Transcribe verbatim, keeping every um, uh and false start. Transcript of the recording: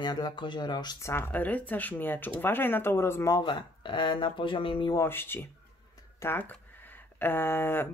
Dla koziorożca. Rycerz mieczy. Uważaj na tą rozmowę na poziomie miłości, tak?